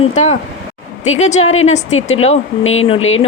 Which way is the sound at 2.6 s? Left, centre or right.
Left.